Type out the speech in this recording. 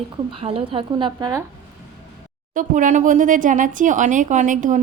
খুব ভালো থাকুন আপনারা। তো পুরানো বন্ধুদের জানাচ্ছি অনেক অনেক ধন্যবাদ।